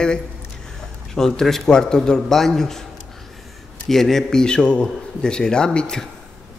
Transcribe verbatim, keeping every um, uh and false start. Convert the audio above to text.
Son tres cuartos, dos baños. Tiene piso de cerámica.